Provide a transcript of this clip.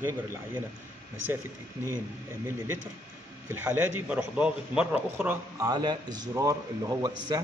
العينة مسافة 2 ملي لتر. في الحالة دي بروح ضاغط مرة أخرى على الزرار اللي هو السهم.